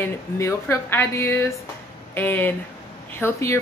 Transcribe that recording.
And meal prep ideas and healthier.